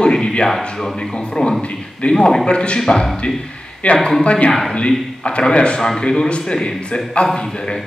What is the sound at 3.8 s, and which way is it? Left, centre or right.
A man's voice, left.